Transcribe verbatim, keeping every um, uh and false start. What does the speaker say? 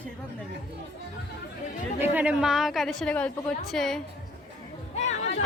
এখানে মা কাদের সাথে গল্প করছে।